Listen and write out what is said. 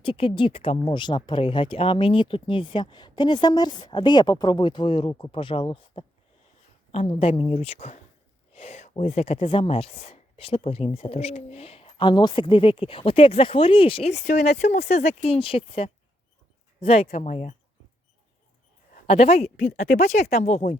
Тільки діткам можна пригати, а мені тут нельзя. Ти не замерз? А де я попробую твою руку, пожалуйста. А ну, дай мені ручку. Ой, зайка, ти замерз. Пішли погріємося трошки. А носик диви який. От ти як захворієш, і все, і на цьому все закінчиться. Зайка моя. А давай, а ти бачиш, як там вогонь?